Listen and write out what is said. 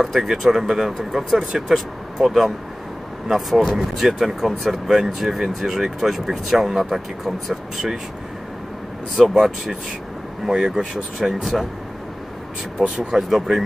Czwartek wieczorem będę na tym koncercie. Też podam na forum, gdzie ten koncert będzie, więc jeżeli ktoś by chciał na taki koncert przyjść, zobaczyć mojego siostrzeńca, czy posłuchać dobrej